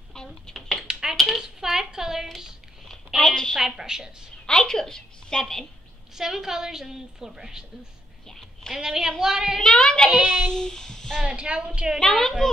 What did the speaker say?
I chose 5 colors and 5 brushes. I chose 7. 7 colors and 4 brushes. Yeah. And then we have water. Now I'm gonna and a towel to Now I'm